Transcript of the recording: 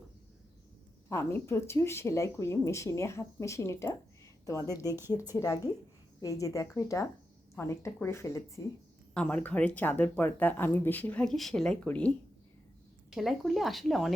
আমি প্রচুর সেলাই করি মেশিনে, হাত মেশিন। এটা তোমাদের দেখিয়েছি এর আগে। এই যে দেখো, এটা অনেকটা করে ফেলেছি। আমার ঘরের চাদর পর্দা আমি বেশিরভাগই সেলাই করি। সেলাই করলে আসলে অনেক।